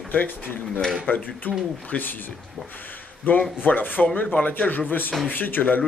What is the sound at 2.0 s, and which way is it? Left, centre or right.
Speech, left.